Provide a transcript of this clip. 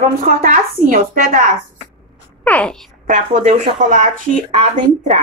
Vamos cortar assim, ó, os pedaços. É. Pra poder o chocolate adentrar.